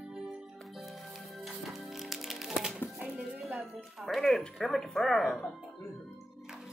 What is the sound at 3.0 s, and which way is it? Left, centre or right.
Music, right.